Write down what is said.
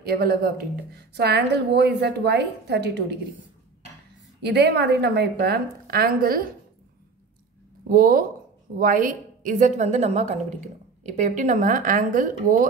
எவ்வளவு அப்படின்ட்டு. So angle OZY 32 degree. இதே மாதிரி நம்ம இப்போ ஆங்கிள் OYZ வந்து நம்ம கண்டுபிடிக்கணும். இப்போ எப்படி நம்ம ஆங்கிள் ஓ